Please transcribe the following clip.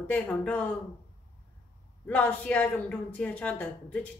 Tej hluas nraug loj siab zoo nraug ntxiag tshaj ntawd kuv twb tsis.